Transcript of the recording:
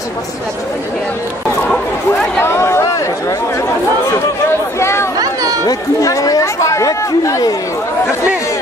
Reculez, reculez.